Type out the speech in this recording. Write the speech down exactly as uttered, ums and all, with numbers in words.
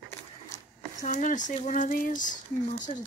So I'm gonna save one of these. Most of the